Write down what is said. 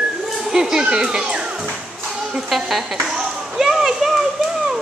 Yeah, yeah, yeah.